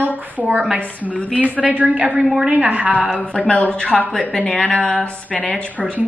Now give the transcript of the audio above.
For my smoothies that I drink every morning. I have like my little chocolate banana spinach protein